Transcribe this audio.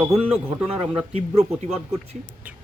জঘন্য ঘটনার আমরা তীব্র প্রতিবাদ করছি।